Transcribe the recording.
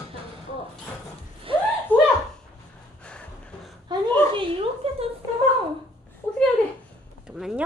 뭐야? 아니, 이게 이렇게 됐어. 어떻게 해야 돼? 잠깐만요.